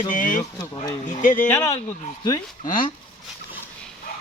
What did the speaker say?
বিরক্ত করে। দিতে দে। কেন আর করছিস তুই? হ্যাঁ।